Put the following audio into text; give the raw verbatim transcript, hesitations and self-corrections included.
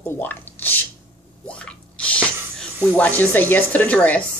Watch. Watch. We watch and say yes to the dress.